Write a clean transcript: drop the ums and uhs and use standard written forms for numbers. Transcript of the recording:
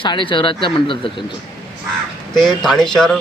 ठाणे शहरातल्या मंडळ अध्यक्षांचं? ते ठाणे शहर.